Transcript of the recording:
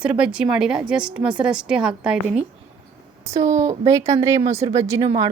ಮೊಸರು ಬಜ್ಜಿ ಮಾಡಿಲ್ಲ, ಜಸ್ಟ್ ಮೊಸರಷ್ಟೇ ಹಾಕ್ತಾಯಿದ್ದೀನಿ. ಸೊ ಬೇಕಂದರೆ ಮೊಸರು ಬಜ್ಜಿನೂ.